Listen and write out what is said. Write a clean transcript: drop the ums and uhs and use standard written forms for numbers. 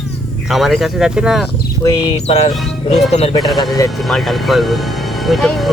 আমাদের কাছে যাচ্ছে না, ওই পাড়ার রুস্তমের বেটার কাছে যাচ্ছি মালটাল খাওয়াই বলে। ওই তো।